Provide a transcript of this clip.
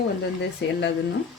ಒಂದೊಂದೇ ಎಲ್ಲದನ್ನು.